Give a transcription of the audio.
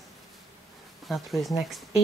Now through his next